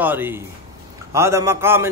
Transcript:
هذا مقام.